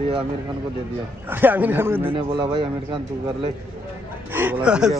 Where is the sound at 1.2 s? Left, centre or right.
Centre.